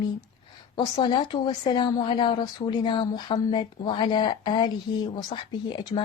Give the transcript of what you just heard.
Ve salatu ve selamu ala Resulina Muhammed ve ala alihi ve sahbihi.